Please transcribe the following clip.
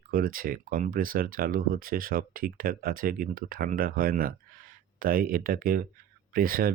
করেছে। কম্প্রেসার চালু হচ্ছে, সব ঠিকঠাক আছে, কিন্তু ঠান্ডা হয় না। তাই এটাকে প্রেসার।